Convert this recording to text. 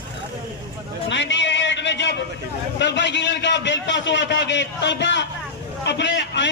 1988 में जब तलबा यूनियन का बिल पास हुआ था कि तलबा अपने।